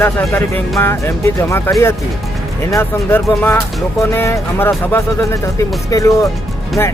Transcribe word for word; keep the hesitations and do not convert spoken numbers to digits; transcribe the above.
સહકારી બેંકમાં એમડી જમા કરી હતી. એના સંદર્ભમાં લોકોને, અમારા સભાસદોને થતી મુશ્કેલીઓને.